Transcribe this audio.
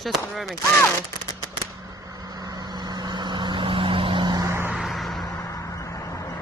Just a Roman candle.